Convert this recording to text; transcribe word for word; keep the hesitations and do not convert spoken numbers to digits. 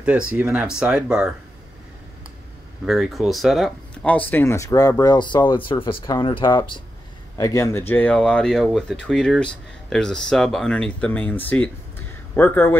This, you even have sidebar. Very cool setup. All stainless grab rails, solid surface countertops. Again, the J L Audio with the tweeters. There's a sub underneath the main seat. Work our way